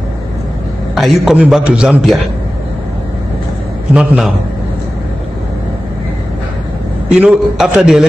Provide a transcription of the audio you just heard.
Are you coming back to Zambia? Not now. You know, after the election.